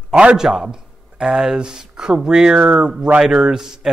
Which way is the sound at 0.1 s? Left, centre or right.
Right.